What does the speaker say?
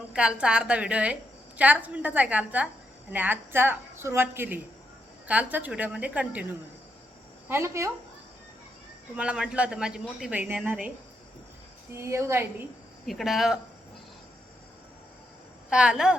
कालचा अर्धा व्हिडिओ आहे, 4च मिनिटाचा आहे कालचा, आणि आजचा सुरुवात केली कालचाच व्हिडिओमध्ये कंटिन्यूमध्ये आहे ना पिऊ. तुम्हाला म्हटलं होतं माझी मोठी बहीण येणार आहे, ती येऊ राहिली इकडं. का आलं?